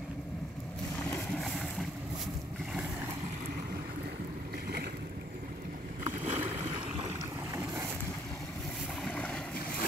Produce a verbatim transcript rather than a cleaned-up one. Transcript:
(no speech)